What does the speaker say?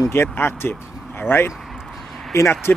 Get active, all right? Inactivity.